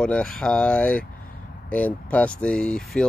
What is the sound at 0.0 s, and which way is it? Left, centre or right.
Speech, centre.